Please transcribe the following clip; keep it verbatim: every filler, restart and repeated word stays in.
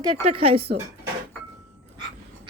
একটা খাইছো।